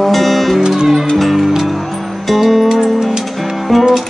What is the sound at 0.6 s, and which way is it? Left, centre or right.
Speech, centre.